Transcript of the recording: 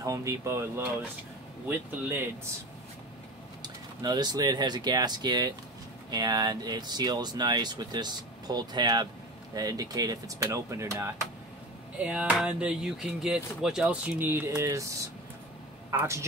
Home Depot or Lowe's with the lids. Now this lid has a gasket and it seals nice with this pull tab that indicate if it's been opened or not. And you can get, what else you need is oxygen.